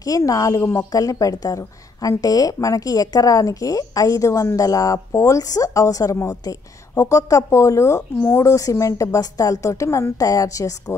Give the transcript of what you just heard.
4 మొక్కల్ని పెడతారు. అంటే మనకి ఎకరానికి 500 పోల్స్ అవసరమవుతాయి. ఒక్కొక్క పోలు 3 సిమెంట్ బస్తాలతోటి మనం తయారు చేసుకోవచ్చు.